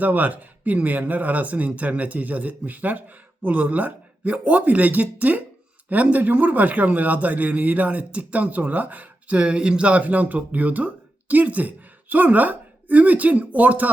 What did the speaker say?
Var. Bilmeyenler arasını interneti icat etmişler, bulurlar. Ve o bile gitti. Hem de Cumhurbaşkanlığı adaylığını ilan ettikten sonra imza falan topluyordu. Girdi. Sonra Ümit'in ortağı.